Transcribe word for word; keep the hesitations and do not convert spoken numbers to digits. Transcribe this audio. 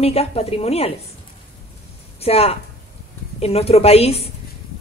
Patrimoniales. O sea, en nuestro país.